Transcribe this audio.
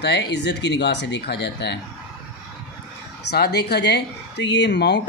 है, इज़्ज़त की निगाह से देखा जाता है। साथ देखा जाए तो ये माउंट।